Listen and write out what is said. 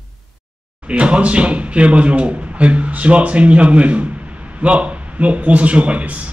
阪神競馬場、芝 1200m のコース紹介です。